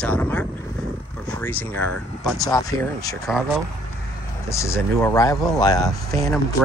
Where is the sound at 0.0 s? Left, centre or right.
Centre.